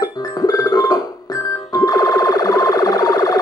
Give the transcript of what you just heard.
(no speech)